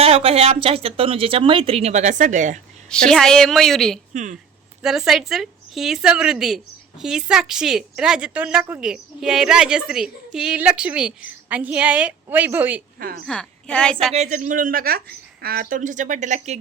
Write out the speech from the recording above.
हो का, हे आमच्या ह्याच्यात तनुजेच्या मैत्रिणी बघा सगळ्या. ही आहे मयुरी. जरा साईड सर. ही समृद्धी, ही साक्षी, राजे तोंड दाखवू घे. ही आहे राजश्री, ही लक्ष्मी आणि ही आहे वैभवी. हा, ह्या आहेत. सगळेजण मिळून बघा तनुजाच्या बड्डेला केक.